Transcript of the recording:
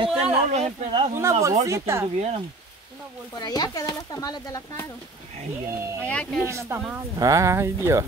Este no es el pedazo, una bolsa que anduvieran. Por allá quedan los tamales de la Caro. Allá quedan los tamales. Ay, Dios.